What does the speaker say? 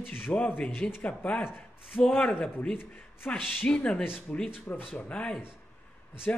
Jovem, gente capaz, fora da política, faxina nesses políticos profissionais, tá certo?